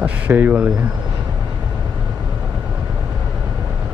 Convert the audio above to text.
Tá cheio ali.